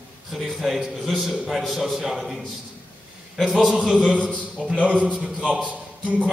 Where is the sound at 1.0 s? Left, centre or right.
Centre.